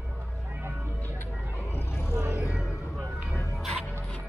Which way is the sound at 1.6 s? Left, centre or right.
Left.